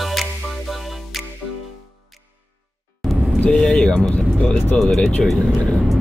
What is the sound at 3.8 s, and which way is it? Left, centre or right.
Vehicle, left.